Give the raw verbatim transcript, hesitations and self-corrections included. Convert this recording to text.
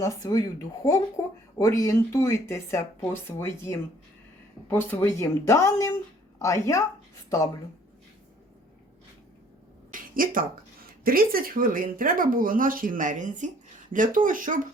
На свою духовку, орієнтуйтеся по своїм, по своїм даним, а я ставлю. І так, тридцять хвилин треба було нашій мерензі для того, щоб